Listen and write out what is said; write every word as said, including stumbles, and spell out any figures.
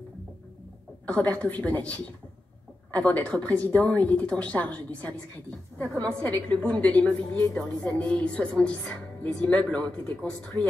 Roberto Fibonacci. Avant d'être président, il était en charge du service crédit. Tout a commencé avec le boom de l'immobilier dans les années soixante-dix. Les immeubles ont été construits.